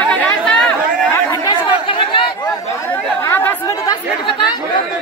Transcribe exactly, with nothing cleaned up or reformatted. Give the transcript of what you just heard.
घंटे से बात कर रहे हैं। दस मिनट दस मिनट।